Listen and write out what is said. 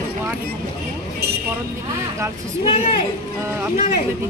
1 এবং 2 করণদিঘি গার্লস স্কুলে আমি প্রথমে।